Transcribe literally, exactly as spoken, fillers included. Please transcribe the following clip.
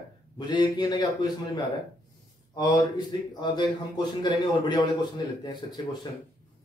मुझे यकीन है कि आपको ये समझ में आ रहा है। और इस अगर हम क्वेश्चन करेंगे और बढ़िया वाले क्वेश्चन ले लेते हैं, अच्छे क्वेश्चन।